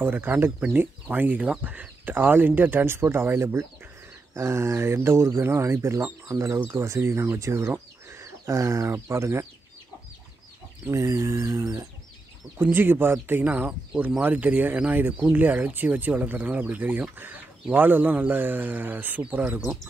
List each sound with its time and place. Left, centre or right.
0.0 s speech: right
10.9 s speech: right
12.7 s speech: right